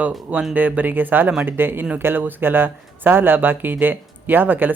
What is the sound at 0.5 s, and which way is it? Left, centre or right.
Speech, right.